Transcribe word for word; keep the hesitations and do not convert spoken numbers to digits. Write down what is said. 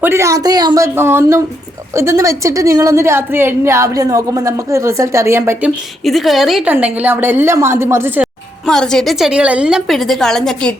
ഒരു രാത്രിയാകുമ്പോൾ ഒന്നും ഇതൊന്ന് വെച്ചിട്ട് നിങ്ങളൊന്ന് രാത്രി കഴിഞ്ഞ് രാവിലെ നോക്കുമ്പോൾ നമുക്ക് റിസൾട്ട് അറിയാൻ പറ്റും. ഇത് കയറിയിട്ടുണ്ടെങ്കിൽ അവിടെ എല്ലാം മാന്തി മറിച്ച് മറിച്ചിട്ട് ചെടികളെല്ലാം പിഴുത് കളഞ്ഞൊക്കെ.